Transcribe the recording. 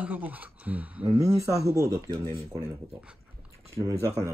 ーフボード。うん。ミニサーフボードって呼んでんねん、これのこと。白身魚。